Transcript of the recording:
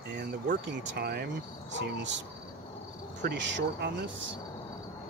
And the working time seems pretty short on this.